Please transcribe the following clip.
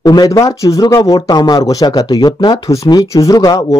उम्मीदवार 16 ག་བོཊ་བཏང་མ་རྒོ་ཤ་ཀ་ཏོ་ཡོད་ན་འཐུས་མི་16 ག་བོཊ་